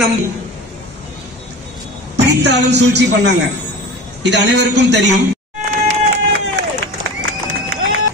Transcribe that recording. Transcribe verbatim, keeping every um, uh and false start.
பிரித்தாலும் சூழ்ச்சி பண்ணாங்க. இது அனைவருக்கும் தெரியும்.